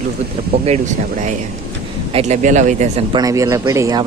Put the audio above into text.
એટલું કૂતર પગાડ્યું છે આપણે અહીંયા. એટલે બેલા વૈધા છે ને પણ બેલા પડે.